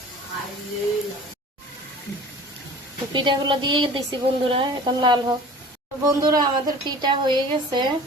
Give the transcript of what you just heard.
পিঠাগুলো দিয়ে দিছি বন্ধুরা, এখন লাল হোক। বন্ধুরা আমাদের পিঠা হয়ে গেছে।